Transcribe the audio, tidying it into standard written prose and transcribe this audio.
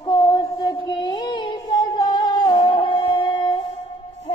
को उसकी सजा है।